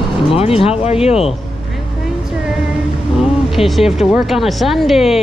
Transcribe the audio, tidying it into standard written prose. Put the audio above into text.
Good morning, how are you? I'm fine, sir. Okay, so you have to work on a Sunday.